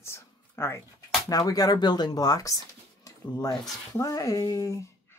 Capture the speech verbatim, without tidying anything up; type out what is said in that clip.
All right, now we got our building blocks. Let's play.